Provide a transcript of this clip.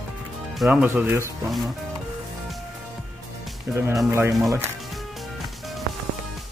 राम्रो छ यस एकदमै राम्रो लाग्यो मलाई।